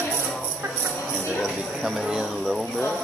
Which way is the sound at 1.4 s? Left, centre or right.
Centre.